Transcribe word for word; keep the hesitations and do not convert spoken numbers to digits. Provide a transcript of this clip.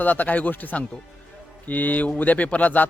आता काही गोष्टी सांगतो की उद्या पेपरला जात.